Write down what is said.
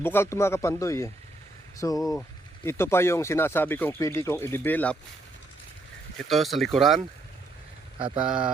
Bukal ito mga kapandoy eh. So, ito pa yung sinasabi kong pwede kong i-develop. Ito sa likuran. At